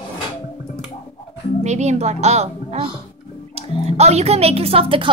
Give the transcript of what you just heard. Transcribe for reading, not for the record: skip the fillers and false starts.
Maybe in black. Oh. Oh. Oh, you can make yourself the